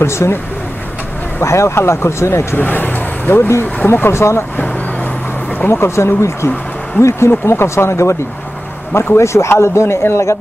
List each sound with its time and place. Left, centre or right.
0.0 s speech: left
1.4 s speech: left
2.5 s vehicle: left
3.8 s speech: left
4.1 s speech: left
5.7 s speech: left
8.9 s speech: left